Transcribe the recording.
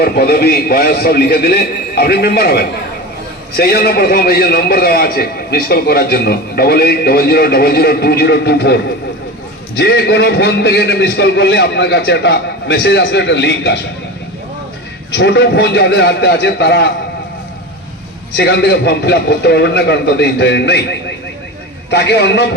পদবি, বয়স সব লিখে দিলে আপনি মেম্বার হবেন। সেই জন্য প্রথম এই যে নম্বর দেওয়া আছে মিস কল করার জন্য 8800002024। যে কোনো ফোন থেকে এটা মিস কল করলে আপনার কাছে একটা মেসেজ আসবে, একটা লিঙ্ক আসবে। ছোট ফোন যাদের হাতে আছে তারা সেখান থেকে form fill up করতে পারবেন না, কারণ তাদের ইন্টারনেট নেই। তাকে অন্য।